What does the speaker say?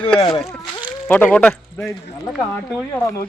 പോട്ടെ പോട്ടെ. നല്ല കാട്ടുവഴിയാടാ.